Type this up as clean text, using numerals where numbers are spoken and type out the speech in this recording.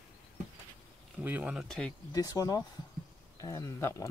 We want to take this one off and that one.